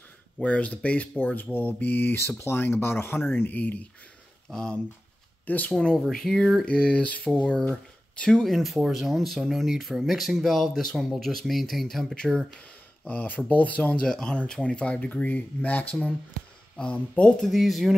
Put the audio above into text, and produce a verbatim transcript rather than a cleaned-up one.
whereas the baseboards will be supplying about a hundred and eighty. Um, this one over here is for two in-floor zones, so no need for a mixing valve. This one will just maintain temperature, uh, for both zones at a hundred twenty-five degree maximum. Um, both of these units